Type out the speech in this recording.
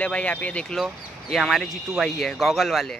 भाई यहाँ पे देख लो, ये हमारे जीतू भाई है गॉगल वाले।